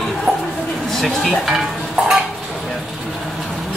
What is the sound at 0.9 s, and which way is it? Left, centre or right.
Speech, centre.